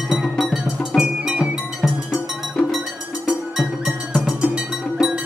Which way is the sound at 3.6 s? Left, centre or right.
Centre.